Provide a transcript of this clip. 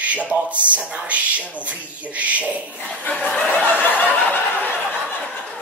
Ce pozza nascere nu figlio scemo.